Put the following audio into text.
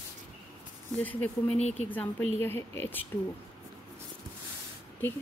जैसे देखो मैंने एक एग्जांपल लिया है H2O, ठीक है।